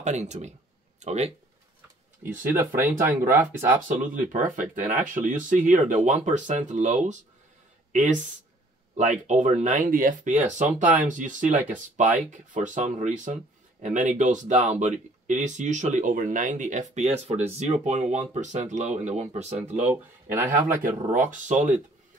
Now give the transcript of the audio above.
Happening to me. Okay, you see the frame time graph is absolutely perfect. And actually you see here the 1% lows is like over 90 FPS. Sometimes you see like a spike for some reason and then it goes down, but it is usually over 90 FPS for the 0.1% low and the 1% low. And I have like a rock solid